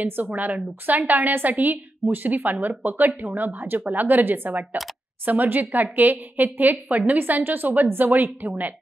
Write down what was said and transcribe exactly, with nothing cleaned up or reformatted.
यांचं होणारं नुकसान टाळण्यासाठी मुश्रीफांवर पकड ठेवणं भाजपला गरजेचं वाटतं. समरजित घाटगे हे थेट फडणवीसांच्या सोबत जवळीक ठेवून आहेत.